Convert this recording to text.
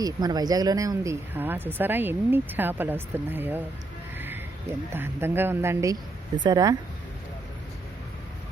మన వైజాగ్లోనే ఉంది. చూసారా ఎన్ని చేపలు వస్తున్నాయో, ఎంత అందంగా ఉందండి చూసారా.